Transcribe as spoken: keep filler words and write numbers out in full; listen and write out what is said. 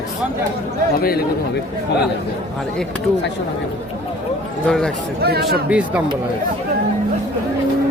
হবে, এলে হবে, সময় লাগবে। আর একটু ধরে রাখছে, তিনশো বিশ দাম বলা হয়েছে।